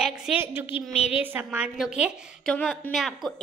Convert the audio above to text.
Bags है जो कि मेरे सामान लोग है। तो मैं आपको।